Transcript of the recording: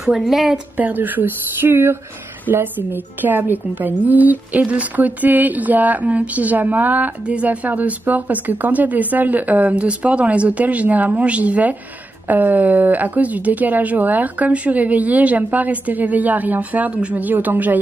Toilette, paire de chaussures. Là c'est mes câbles et compagnie. Et de ce côté il y a mon pyjama, des affaires de sport parce que quand il y a des salles de sport dans les hôtels, généralement j'y vais à cause du décalage horaire. Comme je suis réveillée, j'aime pas rester réveillée à rien faire, donc je me dis autant que j'aille.